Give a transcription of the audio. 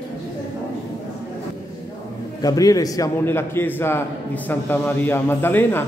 Gabriele, siamo nella chiesa di Santa Maria Maddalena.